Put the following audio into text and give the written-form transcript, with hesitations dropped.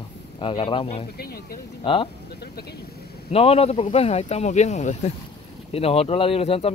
Agarramos. ¿Ah? No, no te preocupes, ahí estamos bien, hombre. Y nosotros la diversión también.